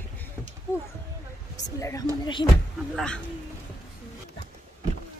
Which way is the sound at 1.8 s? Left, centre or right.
Centre.